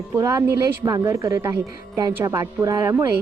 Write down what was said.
पाठपुरावा निलेश बांगर करत आहे. त्यांच्या पाठपुराव्यामुळे.